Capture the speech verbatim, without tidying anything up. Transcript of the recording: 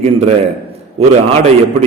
ஒரு ஆடை எப்படி?